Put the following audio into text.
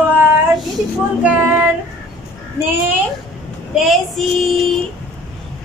Our beautiful girl named Daisy.